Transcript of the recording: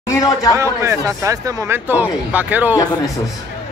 Bueno, pues hasta este momento, Vaqueros. Ya con esos.